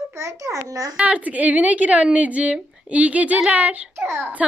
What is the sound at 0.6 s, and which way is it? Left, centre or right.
Speech, right.